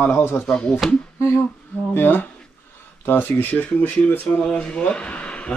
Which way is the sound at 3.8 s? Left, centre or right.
Left.